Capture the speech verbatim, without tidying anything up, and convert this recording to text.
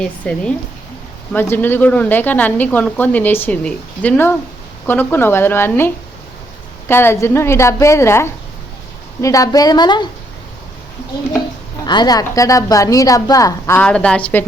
చేస్తుంది. మా జున్నుది కూడా ఉండే, కానీ అన్నీ కొనుక్కొని తినేసింది. జున్ను, కొనుక్కున్నావు కదా నువ్వు అన్నీ కదా? జున్ను, నీ డబ్బా ఏదిరా? నీ డబ్బా ఏది మళ్ళా? అది అక్క డబ్బా, నీ డబ్బా ఆడ దాచిపెట్టి.